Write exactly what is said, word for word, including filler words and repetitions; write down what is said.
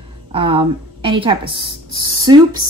Um, any type of soups.